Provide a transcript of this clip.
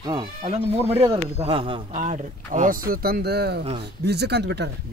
ಅಲ್ಲೊಂದು 3 ಮರಿ ಅದಾರ. ಆಡ್ರಿ ಅವಸ್ ತಂದು ಬೀಜಕ್ಕೆ ಅಂತ ಬಿಟ್ಟಾರ.